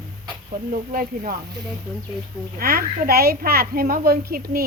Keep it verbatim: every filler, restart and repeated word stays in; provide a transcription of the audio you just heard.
ขนลุกเลยพี่น้อง ผู้ใดสนใจปู อ่ะผู้ใดพลาดให้มาเบิ่งคลิปนี้